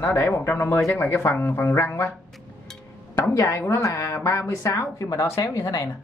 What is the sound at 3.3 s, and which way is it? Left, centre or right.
A woman's voice, left.